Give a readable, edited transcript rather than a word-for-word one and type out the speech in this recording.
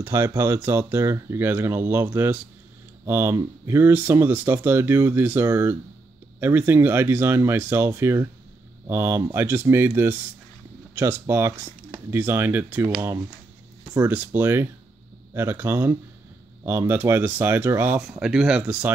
The TIE pilots out there, you guys are gonna love this. Here's some of the stuff that I do. These are everything that I designed myself here. I just made this chest box, designed it to for a display at a con. That's why the sides are off. I do have the side.